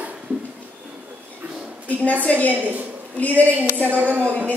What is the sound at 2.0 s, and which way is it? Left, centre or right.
Speech, left.